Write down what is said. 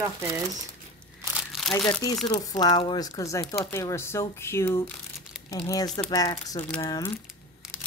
Stuff is. I got these little flowers because I thought they were so cute. And here's the backs of them.